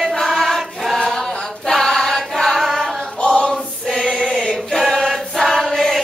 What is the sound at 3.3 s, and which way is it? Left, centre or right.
Choir, left.